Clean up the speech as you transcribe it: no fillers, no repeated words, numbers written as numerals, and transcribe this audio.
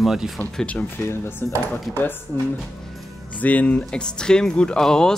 Immer die von Pitsch empfehlen. Das sind einfach die besten. Sehen extrem gut aus.